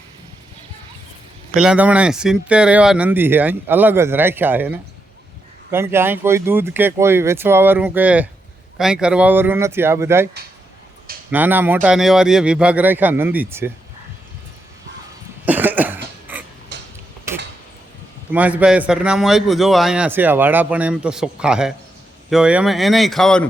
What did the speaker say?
પેલા તમને 70 એવા નંદી છે અહીં અલગ જ રાખ્યા છે ને, કારણ કે અહીં કોઈ દૂધ કે કોઈ વેચવાવાળું કે કાંઈ કરવાવાળું નથી. આ બધાય નાના મોટા ને એવા રે વિભાગ રાખ્યા, નંદી જ છે. મહેશભાઈએ સરનામું આપ્યું. જો અહીંયા છે આ વાડા પણ એમ તો ચોખ્ખા છે. જો એમ એને ખાવાનું.